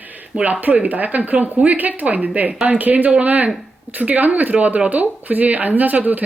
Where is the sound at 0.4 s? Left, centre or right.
Right.